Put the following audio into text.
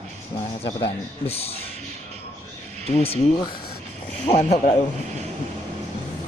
Nah, cepetan. Bus. Cus, mantap, Om.